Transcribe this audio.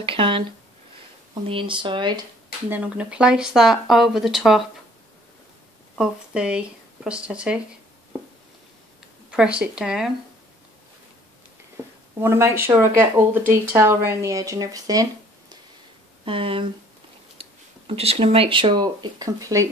I can on the inside, and then I'm going to place that over the top of the prosthetic, press it down. I want to make sure I get all the detail around the edge and everything. I'm just going to make sure it completely